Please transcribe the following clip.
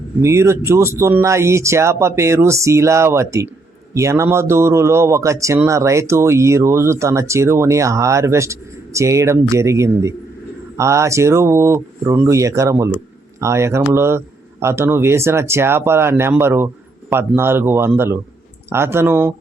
మీరు చూస్తున్న ఈ చేప పేరు శీలావతి. యనమదూరులో ఒక చిన్న రైతు ఈరోజు తన చెరువుని హార్వెస్ట్ చేయడం జరిగింది. ఆ చెరువు 2 ఎకరములు. ఆ ఎకరంలో అతను వేసిన చేపల నెంబరు 1400. అతను.